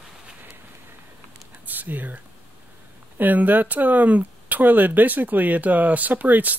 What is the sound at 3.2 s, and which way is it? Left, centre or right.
Speech, right.